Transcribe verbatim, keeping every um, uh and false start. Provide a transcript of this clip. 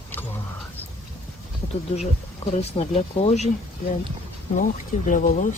Клас. Тут дуже корисно для кожи, для ногтів, для волосся.